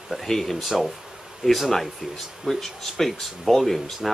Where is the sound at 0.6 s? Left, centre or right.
Centre.